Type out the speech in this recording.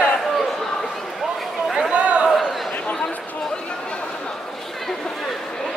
1분 30초.